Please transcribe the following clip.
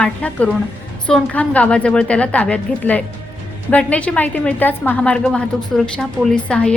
पाठलाग करून सोनखांब गावाजवळ त्याला ताब्यात घेतलंय. घटनेची माहिती मिळताच महामार्ग वाहतूक सुरक्षा पोलीस सहाय्यक.